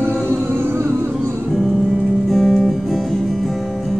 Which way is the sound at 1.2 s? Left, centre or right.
Right.